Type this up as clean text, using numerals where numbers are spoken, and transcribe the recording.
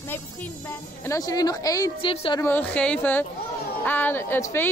Mee bevriend ben. En als jullie nog één tip zouden mogen geven aan het